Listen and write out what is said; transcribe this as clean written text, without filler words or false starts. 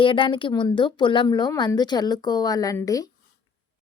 వేయడానికి ముందు పొలంలో మందు చల్లుకోవాలండి.